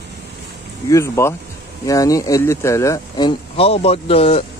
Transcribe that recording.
100 baht, yani 50 TL. And how about the